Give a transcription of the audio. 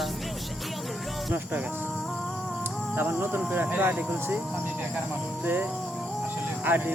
নষ্ট হয়ে গেছে। আবার নতুন করে একটা আইডি খুলছি, যে আইডি।